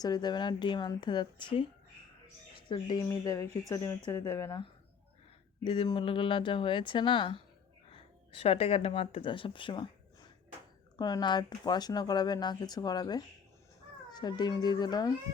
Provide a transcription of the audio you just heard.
খিচুড়ি দেবে না, ডিম আনতে যাচ্ছি, শুধু ডিমই দেবে, খিচুড়ি মিচুড়ি দেবে না। দিদিমণিগুলো যা হয়েছে না, শটে কাটে মারতে যায় সবসময়, কোনো না একটু পড়াশোনা করাবে না কিছু করাবে, সে ডিম দিয়ে দিল।